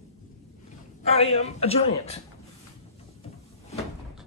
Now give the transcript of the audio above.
I am a giant.